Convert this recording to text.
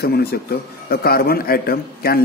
म्हणू शकतो. A carbon atom can.